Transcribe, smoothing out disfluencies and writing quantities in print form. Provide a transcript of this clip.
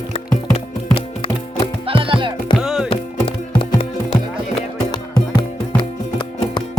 তালে তালে। ওই।